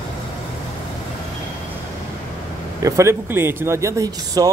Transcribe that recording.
Eu falei pro cliente, não adianta a gente só